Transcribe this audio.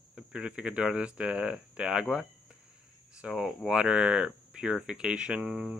Purificadores de agua. So water purification.